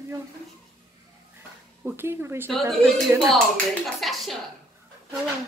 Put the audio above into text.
O que que você tá Todo mundo em fazendo? volta, ele tá se achando. Olha lá.